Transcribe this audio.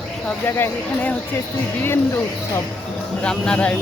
সব জায়গায়। এখানে হচ্ছে শ্রী বীরেন্দ্র উৎসব, রামনারায়ণ।